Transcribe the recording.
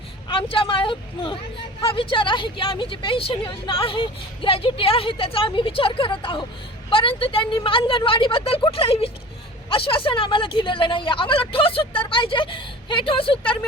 आमच्या हा विचार आहे की आम्ही जी पेन्शन योजना आहे, ग्रॅज्युटी आहे, त्याचा आम्ही विचार करत आहोत, परंतु त्यांनी मानधनवाढीबद्दल कुठलंही आश्वासन आम्हाला दिलेलं नाही. आम्हाला ठोस उत्तर पाहिजे. हे ठोस उत्तर.